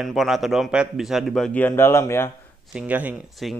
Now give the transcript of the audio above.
Handphone atau dompet bisa di bagian dalam ya, sehingga